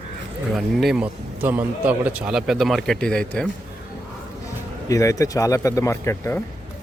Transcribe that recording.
ఇవన్నీ మొత్తం అంతా కూడా చాలా పెద్ద మార్కెట్ ఇదైతే చాలా పెద్ద మార్కెట్.